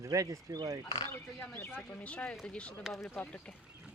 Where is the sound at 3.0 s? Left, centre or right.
Centre.